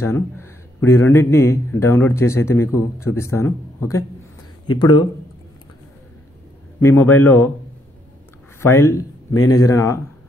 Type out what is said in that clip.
ఇప్పుడు ఈ రెండింటిని డౌన్లోడ్ చేసి అయితే మీకు చూపిస్తాను. ఓకే, ఇప్పుడు మీ మొబైల్లో ఫైల్ మేనేజర్ అని.